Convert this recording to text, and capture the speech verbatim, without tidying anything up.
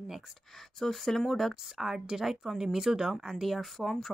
Next, so coelomoducts are derived from the mesoderm and they are formed from